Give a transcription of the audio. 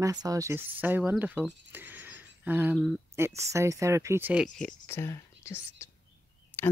Massage is so wonderful. It's so therapeutic. It just, and